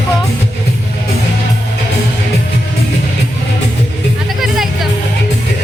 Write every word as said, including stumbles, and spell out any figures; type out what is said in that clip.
हो. आता घरी जायचं.